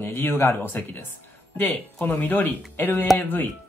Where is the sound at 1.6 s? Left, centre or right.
Left.